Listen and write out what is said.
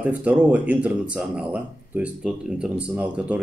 Второго интернационала, то есть тот интернационал, который